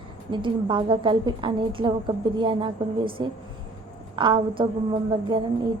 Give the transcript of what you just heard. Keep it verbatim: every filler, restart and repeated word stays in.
నీటిని బాగా కలిపి ఆ నీటిలో ఒక బిర్యానీ ఆకును వేసి ఆవుతో గుమ్మం దగ్గర నీటి.